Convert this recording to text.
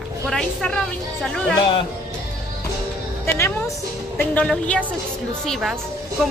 Por ahí está Robin, saluda. Hola. Tenemos tecnologías exclusivas.